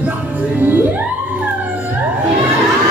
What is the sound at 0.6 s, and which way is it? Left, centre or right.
Music, right.